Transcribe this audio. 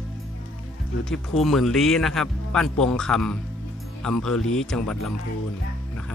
อยู่ที่ภูหมื่นลี้นะครับ บ้านปวงคำ อำเภอลี้จังหวัดลำพูนนะครับ